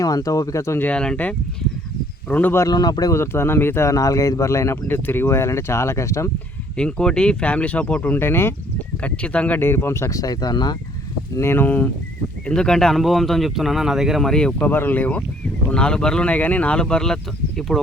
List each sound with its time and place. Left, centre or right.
0.0 s speech: left
0.9 s speech: centre
2.6 s speech: left
3.1 s speech: left
3.8 s speech: left
4.9 s speech: left
6.7 s speech: centre; by 8.5 s left
9.0 s speech: centre
9.6 s speech: left
11.3 s speech: left
12.5 s speech: centre
14.3 s speech: centre
14.7 s speech: left
15.7 s speech: centre